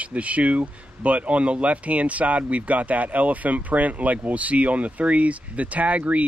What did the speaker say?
The shoe, but on the left-hand side, we've got that elephant print like we'll see on the threes. The tag reads